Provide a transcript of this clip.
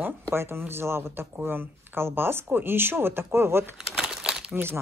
Поэтому взяла вот такую колбаску. И еще вот такой вот, не знаю.